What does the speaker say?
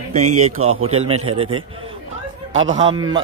में ही एक होटल में ठहरे थे। अब हम